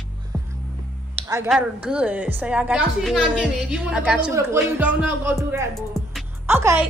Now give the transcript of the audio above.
I got her good. Say I got you good. Y'all, she not giving. If you want to go live with a boy you don't know, go do that, boo. Okay.